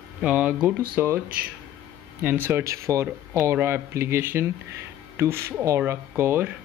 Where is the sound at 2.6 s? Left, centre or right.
Right.